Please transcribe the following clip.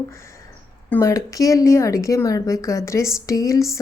ಮಡಿಕೆಯಲ್ಲಿ ಅಡುಗೆ ಮಾಡಬೇಕಾದ್ರೆ ಸ್ಟೀಲ್.